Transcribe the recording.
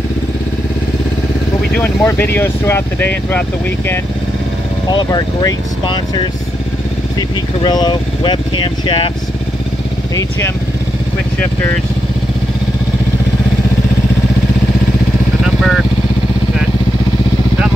We'll be doing more videos throughout the day and throughout the weekend. All of our great sponsors, CP Carrillo, Web Camshafts, HM Quickshifters. The number that